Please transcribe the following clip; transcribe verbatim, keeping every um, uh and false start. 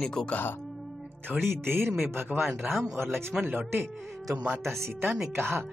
को कहा। थोड़ी देर में भगवान राम और लक्ष्मण लौटे तो माता सीता ने कहा।